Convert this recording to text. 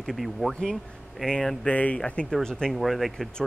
Could be working, and I think there was a thing where they could sort